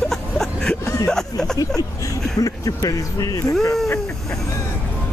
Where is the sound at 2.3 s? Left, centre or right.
Left.